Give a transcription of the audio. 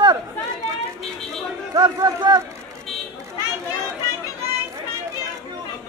Sir sir sir. Thank you, thank you guys, thank you.